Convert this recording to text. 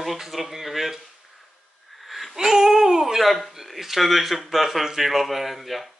Roblox erop ongeveer. Oeh, ja, ik ben echt op blijf voor het loven en ja.